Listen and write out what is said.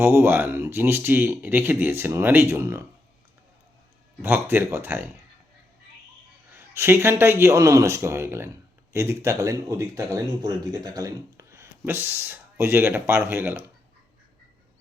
ভগবান জিনিসটি রেখে দিয়েছেন ওনারই জন্য, ভক্তের কথায়। সেইখানটায় গিয়ে অন্যমনস্ক হয়ে গেলেন, এদিক তাকালেন, ওদিক তাকালেন, উপরের দিকে তাকালেন, ব্যাস ওই জায়গাটা পার হয়ে গেল।